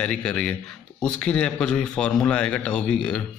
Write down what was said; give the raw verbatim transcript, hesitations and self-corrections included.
कर रही है, तो उसके लिए आपका जो ये फार्मूला आएगा टाउ we.